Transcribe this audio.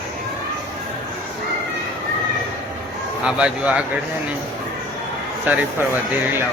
આ બાજુ આગળ છે ને શરીફર વધેરેલા.